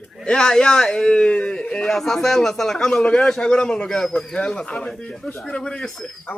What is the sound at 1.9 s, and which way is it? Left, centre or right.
A man's voice, centre.